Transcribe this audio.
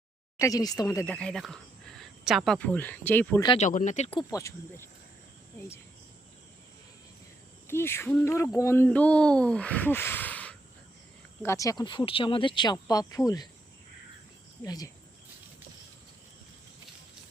একটা জিনিস তোমাদের দেখাই, দেখো চাপা ফুল, যেই ফুলটা জগন্নাথের খুব পছন্দের। এই যে কি সুন্দর গন্ধ, উফ। গাছে এখন ফুটছে আমাদের চাপা ফুল। এই যে।